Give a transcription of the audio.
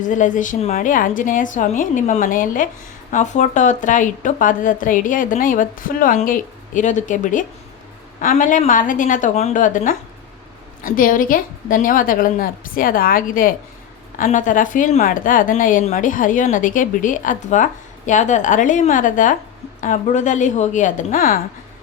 Visualisation ಮಾಡಿ ಆಂಜನೇಯ ಸ್ವಾಮಿ ನಿಮ್ಮ ಮನೆಯಲ್ಲೇ ಫೋಟೋ ಹತ್ರ ಇಟ್ಟು, ಪಾದದ ಹತ್ರ ಇಡಿ. ಅದನ್ನು ಇವತ್ತು ಫುಲ್ಲು ಹಂಗೆ ಇರೋದಕ್ಕೆ ಬಿಡಿ. ಆಮೇಲೆ ಮಾರನೇ ದಿನ ತೊಗೊಂಡು ಅದನ್ನು ದೇವರಿಗೆ ಧನ್ಯವಾದಗಳನ್ನು ಅರ್ಪಿಸಿ, ಅದು ಆಗಿದೆ ಅನ್ನೋ ಥರ ಫೀಲ್ ಮಾಡ್ತಾ ಅದನ್ನು ಏನು ಮಾಡಿ, ಹರಿಯೋ ನದಿಗೆ ಬಿಡಿ ಅಥವಾ ಯಾವುದೋ ಅರಳಿ ಮರದ ಬುಡದಲ್ಲಿ ಹೋಗಿ ಅದನ್ನು.